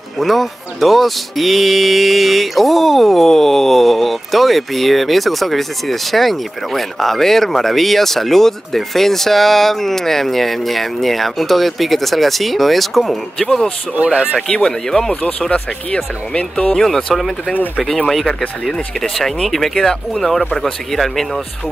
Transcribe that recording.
1, 2 y... ¡Oh! Togepi. Me hubiese gustado que hubiese sido Shiny, pero bueno. A ver, maravilla, salud, defensa. Un Togepi que te salga así no es común. Llevo 2 horas aquí, bueno, llevamos 2 horas aquí hasta el momento. Ni uno, solamente tengo un pequeño Magikarp que salió, ni siquiera es Shiny. Y me queda una hora para conseguir al menos